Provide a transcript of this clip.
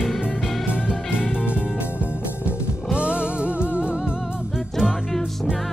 Oh, the darkest night.